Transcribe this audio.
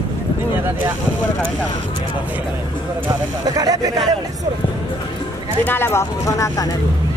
တခါတည်း တခါတည်း ဒီနားလည်းပါ ဆောနာကန်နဲ့။